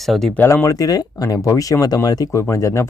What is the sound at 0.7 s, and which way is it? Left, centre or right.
Speech, left.